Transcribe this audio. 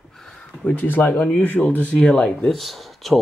Which is like unusual to see her like this tall.